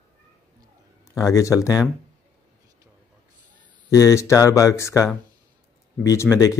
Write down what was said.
आगे चलते हैं हम। ये स्टारबक्स का बीच में देखिए।